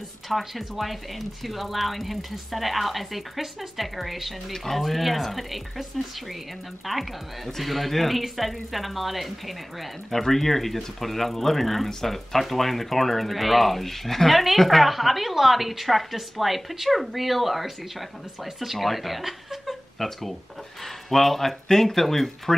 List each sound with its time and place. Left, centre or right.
0.3 s speech: centre
6.9 s speech: centre